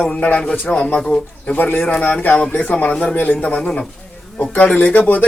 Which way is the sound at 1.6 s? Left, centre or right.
Left.